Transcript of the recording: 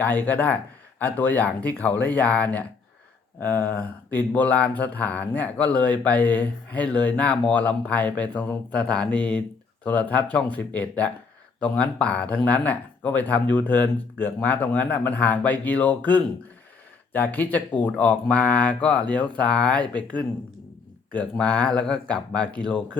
กลก็ได้ตัวอย่างที่เขาระยาเนี่ย ติดโบราณสถานเนี่ยก็เลยไปให้เลยหน้ามอลำไพไปตรงสถานีโทรทัศน์ช่อง 11อะตรงนั้นป่าทั้งนั้นน่ะก็ไปทำยูเทิร์นเกือกม้าตรงนั้นน่ะมันห่างไปกิโลครึ่ง จากคิชกูฏออกมาก็เลี้ยวซ้ายไปขึ้น เกือกม้าแล้วก็กลับมากิโลครึ่ง